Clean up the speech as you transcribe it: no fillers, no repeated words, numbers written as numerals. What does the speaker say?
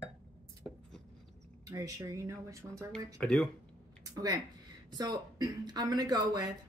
Are you sure you know which ones are which? I do. Okay, so I'm gonna go with